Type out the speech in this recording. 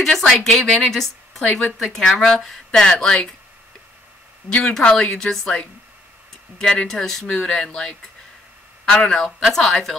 Just like gave in and just played with the camera, that like you would probably just like get into a schmood and like, I don't know. That's how I feel.